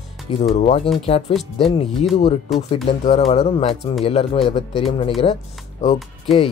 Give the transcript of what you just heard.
இது ஒரு walking catfish. தென் இது ஒரு 2 ஃபீட் லென்த் வர வளரும். மேக்ஸிமம் எல்லாருக்குமே இதை பற்றி தெரியும்னு நினைக்கிறேன். ஓகே,